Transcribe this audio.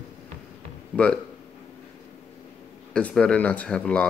But it's better not to have a lot.